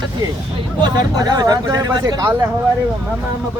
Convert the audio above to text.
સરપંચ આવે, સરપંચ. પછી કાલે સવારે મામા.